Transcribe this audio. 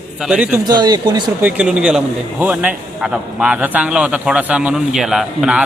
तरी तुमचा 19 रुपये किलोने गेला म्हणजे. हो, नाही, आता माझा चांगला होता थोडासा म्हणून गेला, पण आज.